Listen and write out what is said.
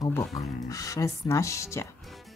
Obok 16.